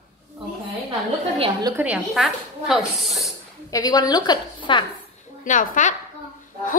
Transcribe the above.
Okay, now look at here, look at here, Fat. Everyone look at Fat. Now, Fat.